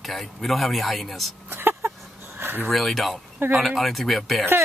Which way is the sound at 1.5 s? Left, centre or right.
Right.